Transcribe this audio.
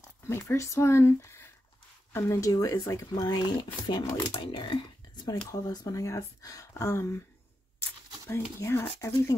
My first one I'm gonna do is like my family binder. That's what I call this one, I guess. But yeah, everything.